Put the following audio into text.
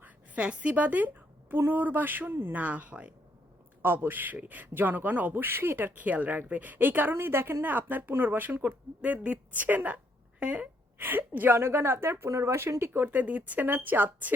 ফ্যাসিবাদের পুনর্বাসন না হয়। অবশ্যই জনগণ অবশ্যই এটার খেয়াল রাখবে। এই কারণেই দেখেন না আপনার পুনর্বাসন করতে দিচ্ছে না। হ্যাঁ, জনগণ আপনার পুনর্বাসনটি করতে দিচ্ছে না, চাচ্ছে।